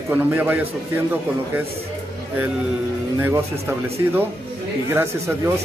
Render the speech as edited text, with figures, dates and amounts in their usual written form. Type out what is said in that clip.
Economía vaya surgiendo con lo que es el negocio establecido y gracias a Dios.